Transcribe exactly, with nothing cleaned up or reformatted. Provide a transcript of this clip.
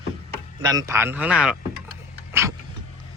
ดันผ่านข้างหน้า